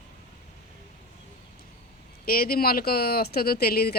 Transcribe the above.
ఏది మొలక వస్తుందో తెలియదు.